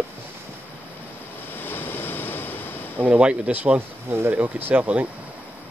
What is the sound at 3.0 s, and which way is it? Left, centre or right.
Speech, right.